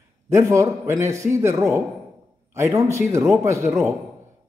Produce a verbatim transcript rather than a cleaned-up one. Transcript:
Therefore, when I see the rope, I don't see the rope as the rope.